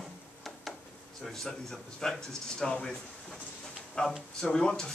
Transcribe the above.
So we've set these up as vectors to start with. So we want to